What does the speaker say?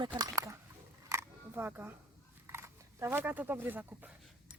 Karpika. Uwaga. Ta waga to dobry zakup.